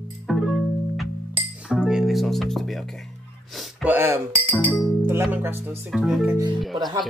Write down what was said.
Yeah, this one seems to be okay. But the lemongrass does seem to be okay. But I have